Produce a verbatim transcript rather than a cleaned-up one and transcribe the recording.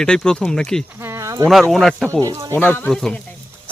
এটাই প্রথম নাকি? হ্যাঁ। ওনার ওনারটা প- ওনার প্রথম।